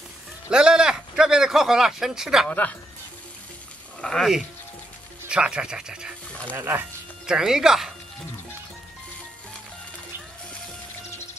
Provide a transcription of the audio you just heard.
来来来，这边的烤好了，先吃着。好的。哎，吃吃吃吃吃，来来来，整一个。